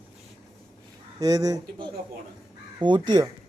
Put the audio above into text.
ഏത് ഊട്ടിയോ?